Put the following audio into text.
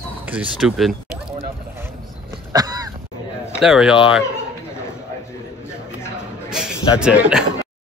Because he's stupid. There we are. That's it.